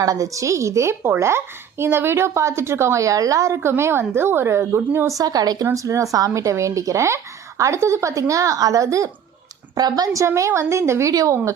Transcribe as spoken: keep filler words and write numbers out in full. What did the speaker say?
நடந்துச்சு. இதே போல் இந்த வீடியோ பார்த்துட்டு இருக்கவங்க எல்லாருக்குமே வந்து ஒரு குட் நியூஸாக கிடைக்கணும்னு சொல்லி நான் சாமிகிட்ட வேண்டிக்கிறேன். அடுத்தது பார்த்திங்கன்னா, அதாவது பிரபஞ்சமே வந்து இந்த வீடியோ உங்கள்